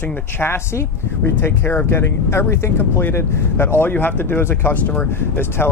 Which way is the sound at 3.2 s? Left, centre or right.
Left.